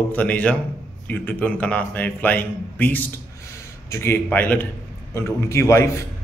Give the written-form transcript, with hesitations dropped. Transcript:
Taneja, YouTube पे उनका नाम है फ्लाइंग बीस्ट, जो कि एक पायलट है। उनकी वाइफ।